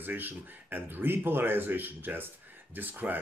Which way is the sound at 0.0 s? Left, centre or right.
Right.